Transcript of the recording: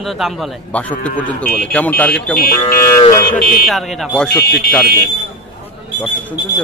দাম বলে। 62 পর্যন্ত বলে। কেমন টার্গেট কেমন? 65 টার্গেট। 65 টার্গেট। দর্শক শুনছেন যে।